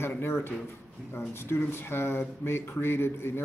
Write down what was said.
Had a narrative, and students had created a narrative.